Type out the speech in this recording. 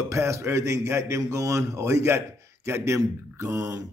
Pastor, everything got them going. Oh, he got them.